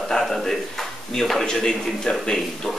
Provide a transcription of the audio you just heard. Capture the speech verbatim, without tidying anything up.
Del mio precedente intervento.